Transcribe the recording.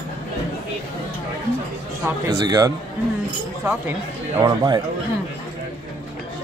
Salty. Is it good? Mm-hmm. Salty. I want to bite.